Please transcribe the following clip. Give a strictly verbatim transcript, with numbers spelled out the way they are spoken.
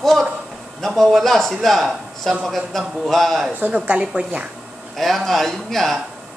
Takot na mawala sila sa magandang buhay. Sunog California. Kaya nga, yun nga,